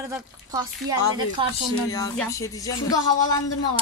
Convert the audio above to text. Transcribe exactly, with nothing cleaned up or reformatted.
Arada paslı yerlere Abi şey ya, kartonları dizeceğim. bir şey diyeceğim de. Şurada havalandırma var.